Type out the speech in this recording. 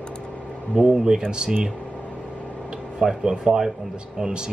Boom, we can see 5.5 on C.